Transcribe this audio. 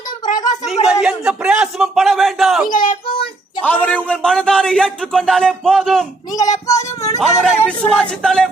பிரகாசம் நீங்கள் எந்த பிரயாசமும் பட வேண்டாம். நீங்கள் எப்பவும் அவரை உங்கள் மனதார ஏற்றுக்கொண்டாலே போதும். நீங்கள் எப்போதும் அவரை விசுவாசித்தாலே.